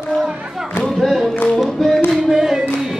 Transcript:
দুধে বেরি বেরি।